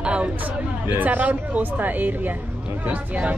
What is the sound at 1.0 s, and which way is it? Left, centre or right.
Speech, right.